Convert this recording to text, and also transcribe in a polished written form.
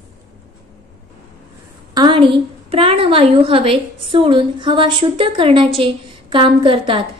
आणि प्राणवायू हवेत सोडून हवा शुद्ध करण्याचे काम करतात.